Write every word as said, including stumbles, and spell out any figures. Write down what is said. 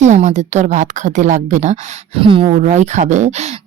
আমাদের তো আর ভাত খেতে লাগবে না, ওরাই খাবে।